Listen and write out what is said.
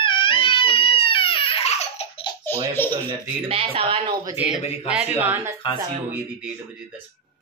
नहीं, 9:45 बजे सोया भी तो 1:30 मैं 9:15 बजे। 1:30 बजे खांसी हो गई थी, 1:30 बजे 10।